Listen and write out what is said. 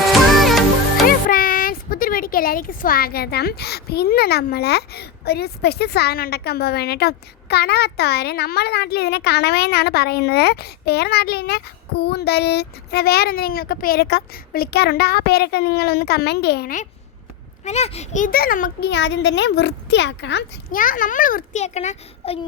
Hello friends, പുതിയൊരു വീഡിയോക്ക് എല്ലാവർക്കും സ്വാഗതം. ഇന്ന് നമ്മൾ ഒരു സ്പെഷ്യൽ സാധനം ഉണ്ടാക്കാൻ പോവുകയാണ് കേട്ടോ. കണവത്തോരൻ. നമ്മുടെ നാട്ടിൽ ഇതിനെ കണവേന്നാണ് പറയുന്നത്. വേറെ നാട്ടിൽ ഇതിനെ കൂന്തൽ, അങ്ങനെ വേറെ എന്തെങ്കിലുമൊക്കെ പേരൊക്കെ വിളിക്കാറുണ്ട്. ആ പേരൊക്കെ നിങ്ങളൊന്ന് കമൻറ്റ് ചെയ്യണേ. അങ്ങനെ ഇത് നമുക്ക് ഇനി ആദ്യം തന്നെ വൃത്തിയാക്കണം. നമ്മൾ വൃത്തിയാക്കണ.